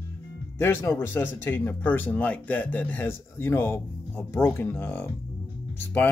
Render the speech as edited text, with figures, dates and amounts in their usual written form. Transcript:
There's no resuscitating a person like that that has, you know, a broken spinal.